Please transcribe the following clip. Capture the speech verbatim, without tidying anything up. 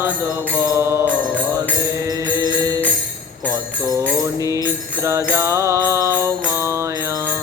বলে, কত নিদ্রা যাও মায়া।